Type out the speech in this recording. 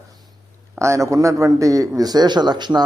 ఆయనకున్నటువంటి విశేష లక్షణాలు.